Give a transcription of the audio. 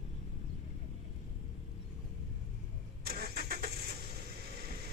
(no speech)